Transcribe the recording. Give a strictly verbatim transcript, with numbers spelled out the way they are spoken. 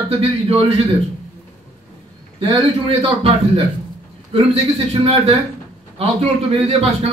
Bir ideolojidir. Değerli Cumhuriyet Halk Partililer, önümüzdeki seçimlerde Altınordu Belediye Başkanı